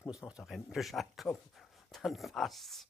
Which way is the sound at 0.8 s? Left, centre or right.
Centre.